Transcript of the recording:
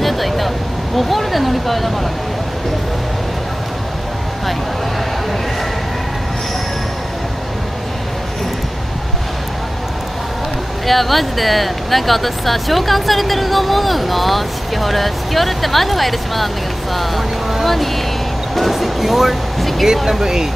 ちょっといた。ボホールで乗り換えだからね。はい。いやマジでなんか私さ、召喚されてると思うの。シキホル。シキホルって魔女がいる島なんだけどさ。何？ Siquijor, gate number 8.